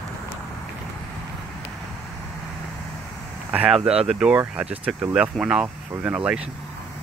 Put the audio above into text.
I have the other door. I just took the left one off for ventilation.